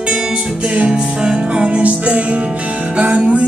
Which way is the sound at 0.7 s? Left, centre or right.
Right.